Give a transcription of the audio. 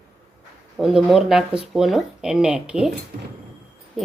ಒಂದು 3-4 ಸ್ಪೂನು ಎಣ್ಣೆ ಹಾಕಿ.